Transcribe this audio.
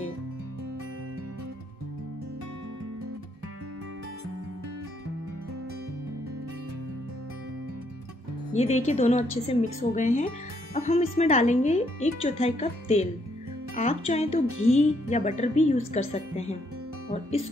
ये देखिए दोनों अच्छे से मिक्स हो गए हैं। अब हम इसमें डालेंगे 1/4 कप तेल। आप चाहें तो घी या बटर भी यूज़ कर सकते हैं। और इस